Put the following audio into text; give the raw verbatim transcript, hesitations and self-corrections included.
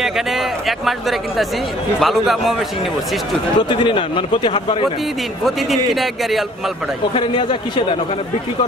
এখানে এক মাস ধরে কিনতেছি, ভালুকা ময়মনসিংহ নেবো সিষ্টু। প্রতিদিনই নেন, মানে প্রতি হাটবারে? প্রতিদিন প্রতিদিন কিনে এক গাড়ি মাল পাঠাই। ওখানে নিয়ে যায় কিসে দেন? ওখানে বিক্রি?